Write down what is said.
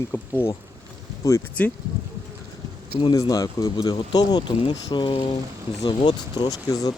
По плитці. Тому не знаю, коли буде готово, тому що завод трошки.